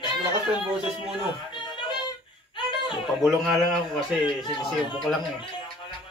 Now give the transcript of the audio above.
Malakas pa yung boses mo, no? Pabulong nga lang ako kasi sinisiyo ko lang eh.